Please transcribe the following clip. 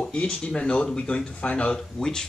For each demand node, we're going to find out which